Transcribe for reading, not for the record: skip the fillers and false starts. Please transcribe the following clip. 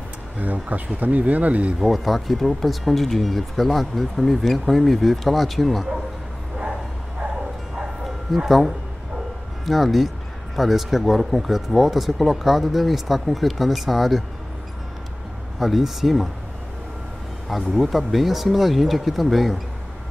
O cachorro tá me vendo ali, vou voltar aqui para escondidinho. Ele fica lá, ele fica me vendo, quando ele me vê, fica latindo lá. Então, ali parece que agora o concreto volta a ser colocado, devem estar concretando essa área ali em cima. A grua tá bem acima da gente aqui também, ó.